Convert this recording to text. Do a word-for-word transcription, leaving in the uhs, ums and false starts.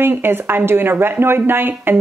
Is I'm doing a retinoid night and